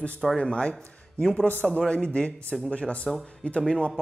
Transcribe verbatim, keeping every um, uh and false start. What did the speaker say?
Store M I e um processador A M D de segunda geração e também numa